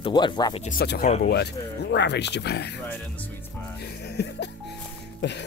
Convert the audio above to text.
The word ravage is such a horrible word. Ravage Japan. Right in the sweet spot.